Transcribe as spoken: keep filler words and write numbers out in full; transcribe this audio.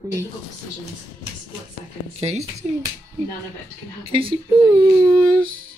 Difficult decisions, split seconds. Casey. None of it can happen. Casey Poos.